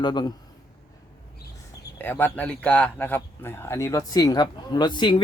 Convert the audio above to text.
รถบัง แอร์บัสนาฬิกานะครับอันนี้รถซิ่งครับรถซิ่ง